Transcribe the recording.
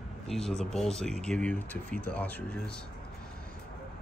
These are the bowls that they give you to feed the ostriches.